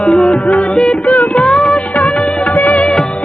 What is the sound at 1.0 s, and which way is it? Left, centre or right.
Music of bollywood, left.